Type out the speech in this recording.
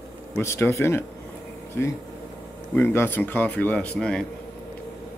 With stuff in it. See? We went and got some coffee last night.